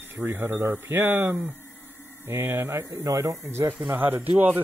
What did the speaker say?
300 RPM. And I don't exactly know how to do all this.